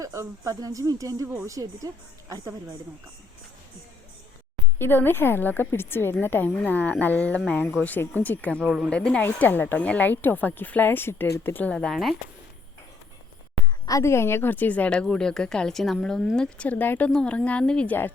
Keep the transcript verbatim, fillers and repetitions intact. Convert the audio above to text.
പതിനഞ്ച് മിനിറ്റ് കഴിഞ്ഞിട്ട് വാഷ് ചെയ്തിട്ട് അടുത്ത പരിപാടി നോക്കാം. ഇതൊന്ന് ഹെയറിലൊക്കെ പിടിച്ച് വരുന്ന ടൈമിൽ നല്ല മാംഗോ ഷേക്കും ചിക്കൻ റോളും ഉണ്ട്. ഇത് നൈറ്റ് അല്ല കേട്ടോ, ഞാൻ ലൈറ്റ് ഓഫാക്കി ഫ്ലാഷ് ഇട്ട് എടുത്തിട്ടുള്ളതാണ്. അത് കഴിഞ്ഞ് കുറച്ച് ഇസയുടെ കൂടെയൊക്കെ കളിച്ച് നമ്മളൊന്ന് ചെറുതായിട്ടൊന്ന് ഉറങ്ങാമെന്ന് വിചാരിച്ചു.